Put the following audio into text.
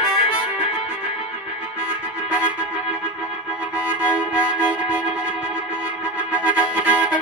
(no speech)